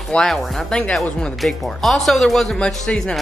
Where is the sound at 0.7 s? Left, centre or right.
Centre.